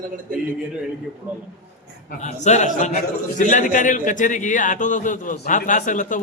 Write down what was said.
ಈಗೇನು ಹೇಳಿಕೆ ಕೊಡಲ್ಲ. ಸರ್, ಜಿಲ್ಲಾಧಿಕಾರಿ ಕಚೇರಿಗೆ ಆಟೋದ ಭಾಳ ತ್ರಾಸ ಆಗ್ಲತ್ತ.